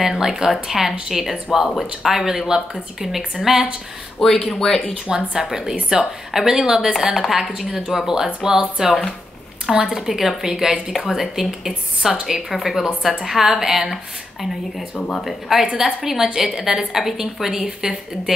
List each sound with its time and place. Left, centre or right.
0.0 s a woman's voice: centre
4.2 s speech: centre
4.9 s a woman's voice: centre
15.0 s speech: left
15.2 s a woman's voice: centre
15.6 s a woman's voice: centre